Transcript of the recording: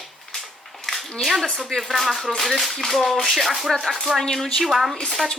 Nie jadę sobie w ramach rozrywki, bo się akurat aktualnie nudziłam i spać.